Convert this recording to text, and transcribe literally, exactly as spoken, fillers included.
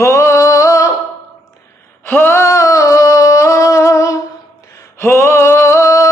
हो हो हो।